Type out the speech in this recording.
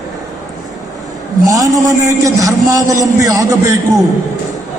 ಮಾನವನೇಕೆ ಧರ್ಮಾವಲಂಬಿ ಆಗಬೇಕು?